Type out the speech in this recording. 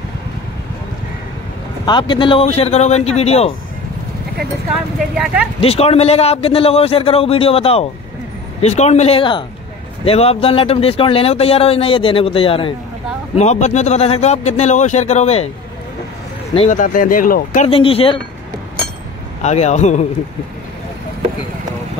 आप कितने लोगों को शेयर करोगे इनकी वीडियो? डिस्काउंट मुझे दिया कर। डिस्काउंट मिलेगा। आप कितने लोगों को शेयर करोगे वीडियो बताओ? डिस्काउंट मिलेगा। देखो आप दोनों तुम डिस्काउंट लेने को तैयार हो ना ये देने को तैयार हैं। मोहब्बत में तो बता सकते हो आप कितने लोगों को शेयर करोगे? नहीं बताते हैं, देख लो कर देंगी शेयर। आगे आओ।